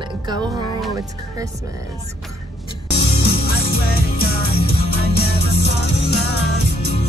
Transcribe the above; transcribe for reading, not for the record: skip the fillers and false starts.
Go home, it's Christmas. I swear to God, I never fall in love.